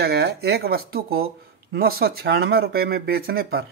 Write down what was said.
गया है एक वस्तु को 996 रुपये में बेचने पर।